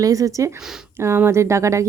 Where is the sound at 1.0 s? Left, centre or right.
Right.